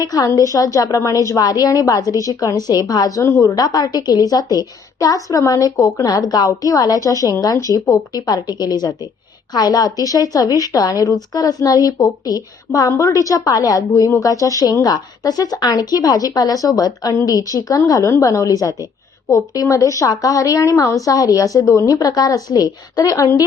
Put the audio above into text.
खानदेशात ज्याप्रमाणे ज्वारी आणि बाजरीची कणसे भाजून हुरडा पार्टी केली जाते, त्याचप्रमाणे कोकणात गावठी वाल्याच्या शेंगांची पोपटी पार्टी केली जाते. खायला अतिशय चविष्ट आणि रुचकर असणारी ही पोपटी भांबुर्डीच्या पाल्यात भुईमुगाच्या शेंगा तसेच आणखी भाजीपाल्यासोबत अंडी, चिकन घालून बनवली जाते. पोपटीमध्ये शाकाहारी आणि मांसाहारी असे दोन्ही प्रकार असले तरी अंडी.